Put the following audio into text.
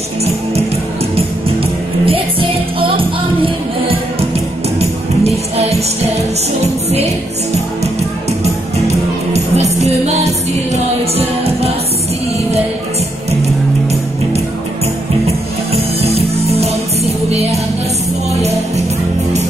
Wer zählt, ob am Himmel nicht ein Stern schon fehlt? Was kümmert's die Leute, was die Welt? Komm zu mir an das Feuer.